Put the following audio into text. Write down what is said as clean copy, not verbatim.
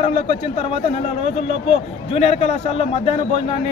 వచ్చిన తర్వాత నెల రోజుల్లోపు జూనియర్ కళాశాలలో మధ్యాహ్న భోజనాన్ని.